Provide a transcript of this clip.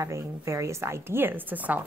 Having various ideas to solve.